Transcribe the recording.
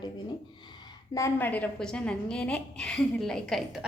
ಮಾಡಿದ್ದೀನಿ. ನಾನು ಮಾಡಿರೋ ಪೂಜೆ ನನಗೇನೆ ಲೈಕ್ ಆಯಿತು.